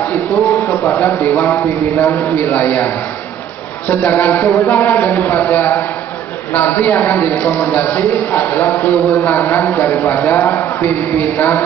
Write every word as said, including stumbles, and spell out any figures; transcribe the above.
Itu kepada Dewan Pimpinan Wilayah. Sedangkan kewenangan daripada nanti akan direkomendasi adalah kewenangan daripada pimpinan.